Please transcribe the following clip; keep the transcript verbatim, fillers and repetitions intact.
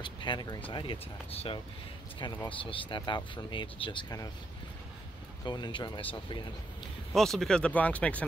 Panic or anxiety attacks. So it's kind of also a step out for me to just kind of go and enjoy myself again. Also because the Bronx makes him